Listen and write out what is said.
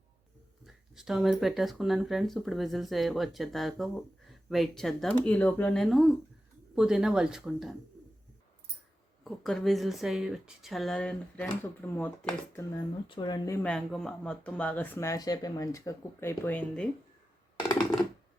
Stove మీద పెట్టేసుకున్నాను friends. ఇప్పుడు విజిల్స్ వచ్చేదాకా వెయిట్ చేద్దాం. ఈ లోపల నేను పుదీనా వలుచుకుంటాను. కుక్కర్ విజిల్స్ అయ్యి వచ్చి చల్లారింది ఫ్రెండ్స్. ఇప్పుడు మూత తీస్తున్నాను. చూడండి, మ్యాంగో మొత్తం బాగా స్మాష్ అయిపోయి మంచిగా కుక్ అయిపోయింది.